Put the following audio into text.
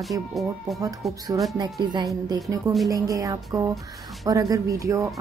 के और बहुत खूबसूरत नेक डिज़ाइन देखने को मिलेंगे आपको। और अगर वीडियो